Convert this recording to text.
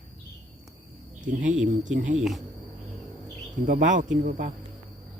กินให้อิ่ม กินให้อิ่ม กินเบาๆ กินเบาๆ